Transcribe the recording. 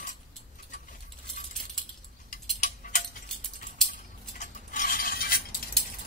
(no speech)